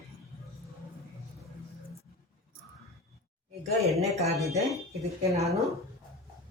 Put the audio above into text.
ಈಗ ಎಣ್ಣೆ ಕಾದಿದೆ. ಇದಕ್ಕೆ ನಾನು